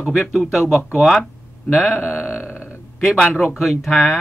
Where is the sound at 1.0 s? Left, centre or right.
Centre.